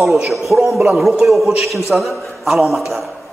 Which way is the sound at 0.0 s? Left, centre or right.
Centre.